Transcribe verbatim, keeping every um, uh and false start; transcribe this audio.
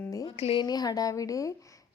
లేని హడావిడి.